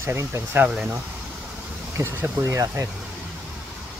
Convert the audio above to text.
Era impensable, ¿no?, que eso se pudiera hacer.